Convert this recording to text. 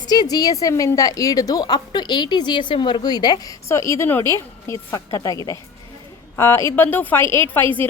60 GSM ಇಂದ ಹಿಡಿದು up to 80 GSM ವರೆಗೂ ಇದೆ. ಸೊ ಇದು ನೋಡಿ, ಇದು ಸಖತ್ತಾಗಿದೆ. ಇದು ಬಂದು 5850.